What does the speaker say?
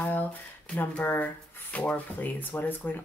Pile number 4, please. What is going